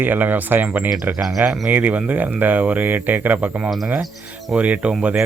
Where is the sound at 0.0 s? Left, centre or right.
Right.